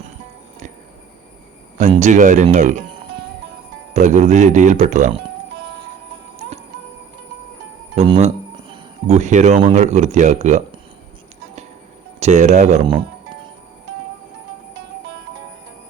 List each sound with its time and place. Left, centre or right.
1.8 s speech: right
3.9 s speech: right
7.9 s speech: right
12.2 s speech: right